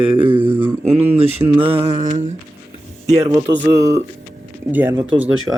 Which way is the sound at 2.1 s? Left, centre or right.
Right.